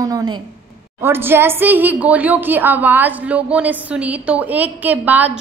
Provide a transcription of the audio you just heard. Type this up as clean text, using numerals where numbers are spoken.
उन्होंने। और जैसे ही गोलियों की आवाज़ लोगों ने सुनी तो एक के बाद।